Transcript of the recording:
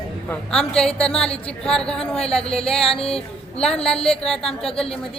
आमच्या इथं नालीची फार घाण व्हायला लागलेली आहे आणि लहान लहान लेकरं आहेत आमच्या गल्लीमध्ये.